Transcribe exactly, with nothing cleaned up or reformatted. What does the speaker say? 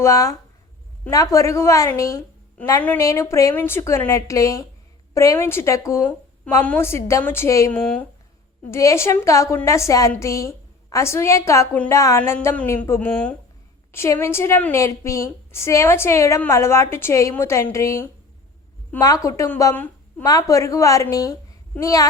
నా పొరుగువారిని నన్ను నేను ప్రేమించుకున్నట్లే ప్రేమించుటకు మమ్ము సిద్ధము చేయుము. ద్వేషం కాకుండా శాంతి, అసూయ కాకుండా ఆనందం నింపుము. క్షమించడం నేర్పి సేవ చేయడం అలవాటు చేయుము తండ్రి. మా కుటుంబం, మా పొరుగువారిని నీ.